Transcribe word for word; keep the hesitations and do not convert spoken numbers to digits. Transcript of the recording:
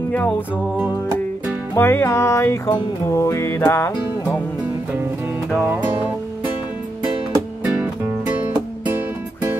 Nhau rồi, mấy ai không ngồi đáng mong từng đó.